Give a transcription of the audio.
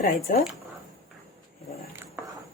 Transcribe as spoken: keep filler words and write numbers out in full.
राहायचं. हे बघा.